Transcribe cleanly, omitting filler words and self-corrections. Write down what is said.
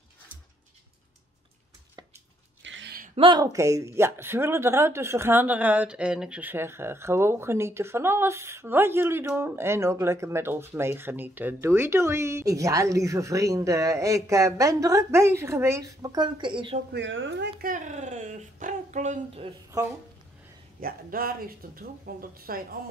Maar oké, ja, ze willen eruit, dus we gaan eruit. En ik zou zeggen, gewoon genieten van alles wat jullie doen. En ook lekker met ons meegenieten. Doei, doei. Ja, lieve vrienden, ik ben druk bezig geweest. Mijn keuken is ook weer lekker sprankelend schoon. Ja, daar is de troep, want dat zijn allemaal...